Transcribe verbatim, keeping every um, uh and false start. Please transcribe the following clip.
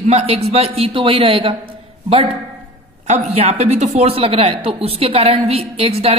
Sigma x by ई तो वही रहेगा, बट अब यहाँ पे भी तो फोर्स लग रहा है, तो उसके कारण भी एक्स।